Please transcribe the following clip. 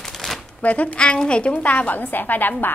Về thức ăn thì chúng ta vẫn sẽ phải đảm bảo.